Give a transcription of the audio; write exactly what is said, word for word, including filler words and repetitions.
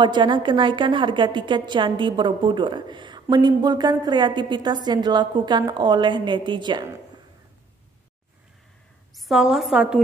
Wacana kenaikan harga tiket Candi Borobudur menimbulkan kreativitas yang dilakukan oleh netizen. Salah satu.